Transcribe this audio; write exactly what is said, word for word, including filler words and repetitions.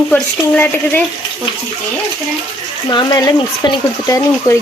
பொரிச்சிட்டிங்களாட்டுக்குது. பொரிச்சுக்கிட்டே இருக்கிறேன். மாமா எல்லாம் மிக்ஸ் பண்ணி கொடுத்துட்டாரு. நீங்கள்.